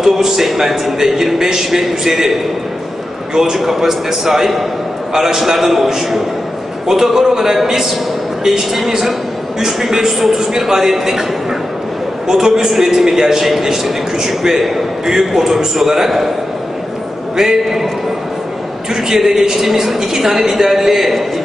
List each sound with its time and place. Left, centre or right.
0.0 s a man's voice: centre
3.5 s a man's voice: centre
12.3 s a man's voice: centre
17.4 s a man's voice: centre
19.0 s a man's voice: centre